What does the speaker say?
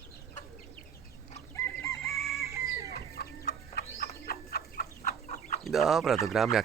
I dobra, to gram jak.